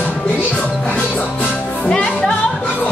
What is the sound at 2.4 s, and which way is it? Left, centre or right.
Music, left.